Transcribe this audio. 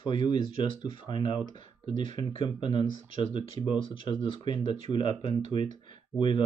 For you is just to find out the different components, such as the keyboard, such as the screen, that you will append to it.